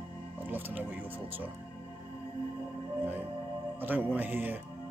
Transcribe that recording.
I'd love to know what your thoughts are. You know, I don't want to hear